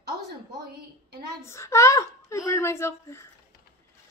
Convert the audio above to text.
I was an employee, and I Ah! I burned myself.